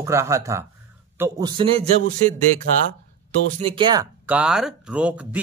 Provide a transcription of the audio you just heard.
रहा था। तो उसने जब उसे देखा तो उसने क्या, कार रोक दी।